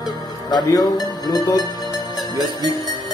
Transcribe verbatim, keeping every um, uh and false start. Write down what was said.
Radio, Bluetooth, U S B.